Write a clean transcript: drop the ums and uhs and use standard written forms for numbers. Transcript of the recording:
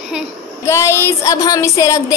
Guys अब हम इसे रख।